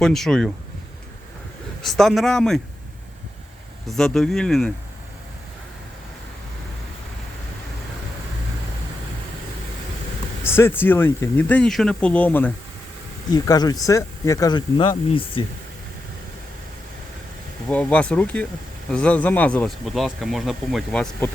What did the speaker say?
Феншую. Стан рами задовільнений. Все ціленьке, ніде нічого не поломане. І кажуть, все, як кажуть, на місці. У вас руки замазались, будь ласка, можна помити. У вас.